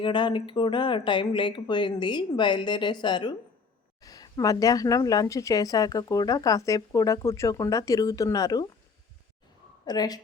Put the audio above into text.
దిగడానికి కూడా టైం లేకపోయింది, బయలుదేరేశారు. మధ్యాహ్నం లంచ్ చేశాక కూడా కాసేపు కూడా కూర్చోకుండా తిరుగుతున్నారు. రెస్ట్.